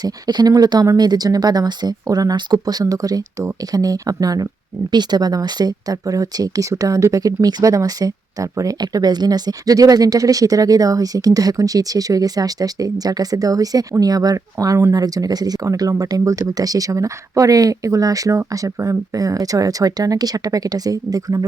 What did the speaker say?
এখানে মূলত আমার মেয়েদের জন্য বাদাম আছে, ওরা নার্স খুব পছন্দ করে। তো এখানে আপনার পিস্তা বাদাম আছে, তারপরে হচ্ছে কিছুটা 2 প্যাকেট মিক্স বাদাম আছে, তারপরে একটা ভ্যাসলিন আছে। যদিও ভ্যাসলিনটা আসলে শীতের আগেই দেওয়া হয়েছে, কিন্তু এখন শীত শেষ হয়ে গেছে, আসতে আসতে যার কাছে দেওয়া হয়েছে উনি আবার আর অন্য আরেকজনের কাছে দিয়েছে। অনেক লম্বা টাইম বলতে বলতে আর শেষ হবে না। পরে এগুলো আসলো, আসার পর 6টা নাকি 7টা প্যাকেট আছে। দেখুন আমরা।